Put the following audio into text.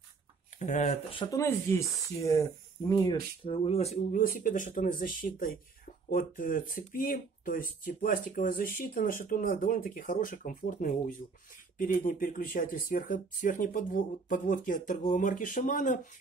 Шатуны здесь имеют, у велосипеда шатуны с защитой от цепи, то есть пластиковая защита на шатунах, довольно-таки хороший, комфортный узел. Передний переключатель с верхней подводки от торговой марки Shimano.